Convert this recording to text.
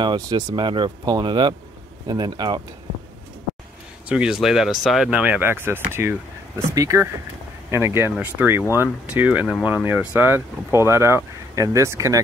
Now it's just a matter of pulling it up and then out. So we can just lay that aside. Now we have access to the speaker. And again, there's three, 1, 2, and then one on the other side. We'll pull that out. And this connects.